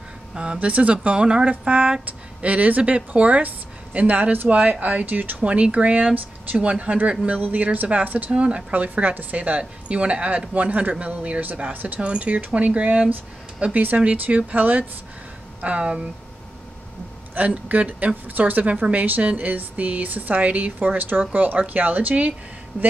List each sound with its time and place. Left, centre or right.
0.3 s a woman's voice: right
8.7 s a woman's voice: right
12.0 s a woman's voice: right
15.6 s a woman's voice: right
17.5 s a woman's voice: right